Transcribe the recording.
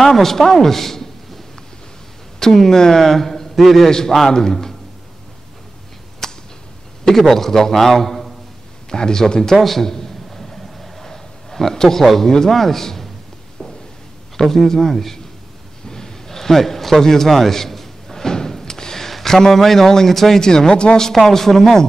Waar was Paulus toen de Heer Jezus op aarde liep? Ik heb altijd gedacht, nou, ja, die zat in Tarsen. Maar toch geloof ik niet dat het waar is. Ik geloof niet dat het waar is. Nee, ik geloof niet dat het waar is. Ga maar mee naar Handelingen 22. Wat was Paulus voor een man?